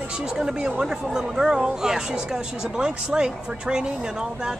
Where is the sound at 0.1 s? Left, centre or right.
Centre.